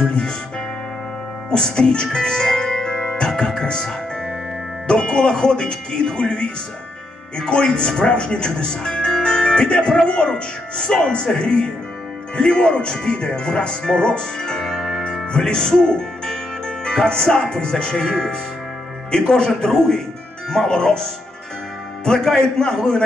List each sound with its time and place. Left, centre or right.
1.5 s speech: centre
15.3 s speech: centre
22.0 s a man's voice: centre